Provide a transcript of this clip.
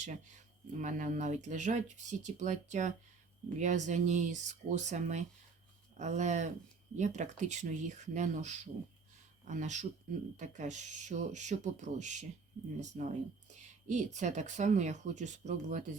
У мене навіть лежать всі ті плаття, в'язані з косами, але я практично їх не ношу. А ношу таке, що попроще, не знаю. І це так само я хочу спробувати.